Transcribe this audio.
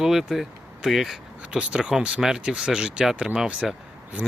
Визволити тих, хто страхом смерті все життя тримався в